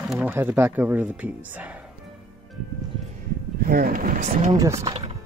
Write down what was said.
And we'll head back over to the peas. Alright, so I'm just